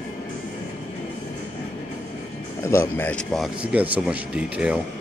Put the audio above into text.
I love Matchbox. It's got so much detail.